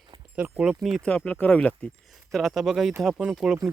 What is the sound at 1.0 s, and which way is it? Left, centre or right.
Speech, centre.